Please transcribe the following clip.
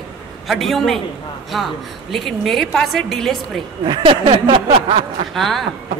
हड्डियों में। हाँ, लेकिन मेरे पास है डिले स्प्रे। हाँ।